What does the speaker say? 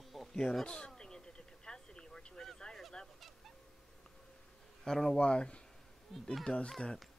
Yeah, that's... Something into the capacity or to a desired level. I don't know why it does that.